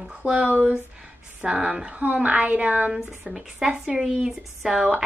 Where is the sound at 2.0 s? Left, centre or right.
Right.